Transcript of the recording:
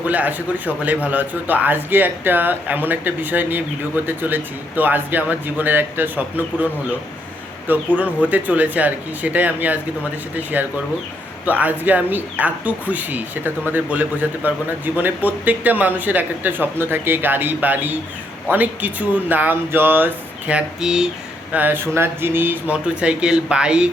বলে আশা করি সকলেই ভালো আছো। তো আজকে এমন একটা বিষয় নিয়ে ভিডিও করতে চলেছি। তো আজকে আমার জীবনের একটা স্বপ্ন পূরণ হলো, তো পূরণ হতে চলেছে আর কি, সেটাই আমি আজকে তোমাদের সাথে শেয়ার করব। তো আজকে আমি এত খুশি সেটা তোমাদের বলে বোঝাতে পারবো না। জীবনে প্রত্যেকটা মানুষের এক একটা স্বপ্ন থাকে, গাড়ি, বাড়ি, অনেক কিছু, নাম যশ, খ্যাতি, সোনার জিনিস, মোটরসাইকেল, বাইক।